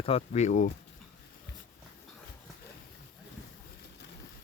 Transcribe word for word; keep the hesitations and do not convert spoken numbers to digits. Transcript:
ทอดวีโอ.